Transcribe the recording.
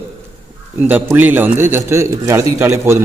இந்த புள்ளியில் வந்து ஜஸ்ட்டு இப்படி அழுத்திக்கிட்டாலே போதும்.